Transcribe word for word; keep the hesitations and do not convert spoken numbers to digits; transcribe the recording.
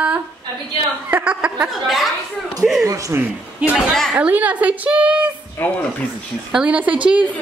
Abigail. You made that. Alina, say cheese. I want a piece of cheese. Alina, say cheese.